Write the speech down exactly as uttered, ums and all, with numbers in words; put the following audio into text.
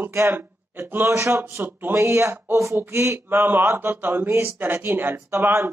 كام؟ اتناشر ستمية افقي مع معدل ترميز تلاتين ألف. طبعا.